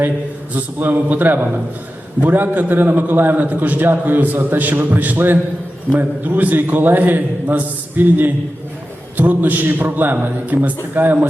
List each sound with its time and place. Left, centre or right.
0.5 s a man's voice: right